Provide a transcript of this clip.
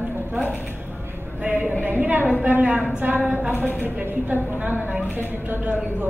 Că venirea lui Perlea în țară a fost pregătită cu un an înainte de Todor.